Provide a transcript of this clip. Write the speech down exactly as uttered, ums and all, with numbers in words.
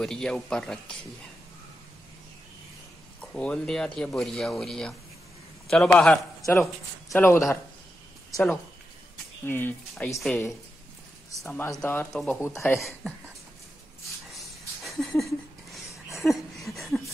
बोरिया ऊपर रखी है, खोल दिया थी बोरिया वोरिया। चलो बाहर चलो, चलो उधर चलो। हम्म ऐसे समझदार तो बहुत है।